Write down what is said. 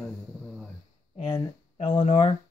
And Eleanor.